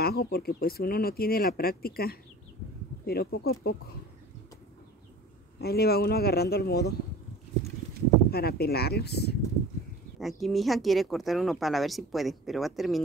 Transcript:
Porque pues uno no tiene la práctica, pero poco a poco ahí le va uno agarrando el modo para pelarlos. Aquí mi hija quiere cortar un nopal, a ver si puede, pero va a terminar.